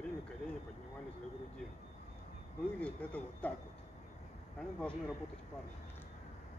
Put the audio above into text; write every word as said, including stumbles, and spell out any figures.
Время колени поднимались до груди. Выглядит это вот так вот. Они должны работать парно.